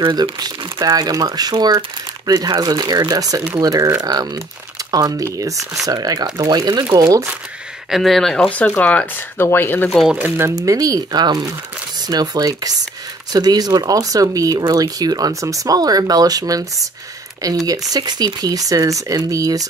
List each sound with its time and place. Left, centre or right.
0.0 s speech: right
7.9 s speech: centre
8.5 s speech: centre
10.1 s speech: right
10.5 s speech: right